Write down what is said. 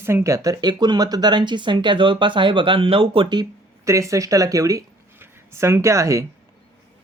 संख्या, तर एकूण मतदारांची संख्या जवळपास आहे बघा 9 कोटी 63 लाख एवढी संख्या आहे.